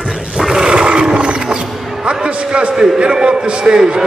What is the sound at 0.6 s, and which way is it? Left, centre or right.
Roar, right.